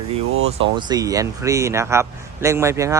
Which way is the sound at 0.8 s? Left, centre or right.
Centre.